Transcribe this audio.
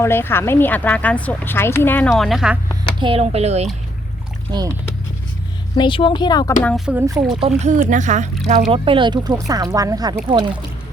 เลยค่ะ ไม่มีอัตราการใช้ที่แน่นอนนะคะ เทลงไปเลย นี่ ในช่วงที่เรากำลังฟื้นฟูต้นพืชนะคะ เรารดไปเลยทุกๆ 3 วันค่ะทุกคน